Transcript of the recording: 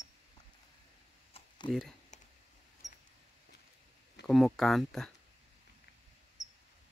Mire cómo canta.